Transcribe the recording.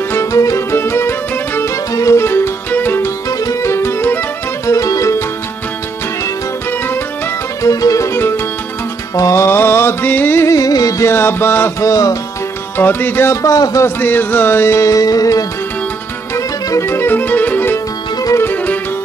Ό,τι κι αν πάθω, ό,τι κι αν πάθω στη ζωή.